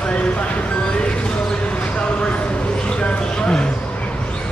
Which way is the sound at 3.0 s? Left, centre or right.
Left.